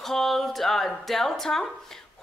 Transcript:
Called Delta.